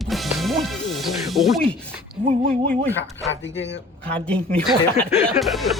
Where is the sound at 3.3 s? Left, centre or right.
Left.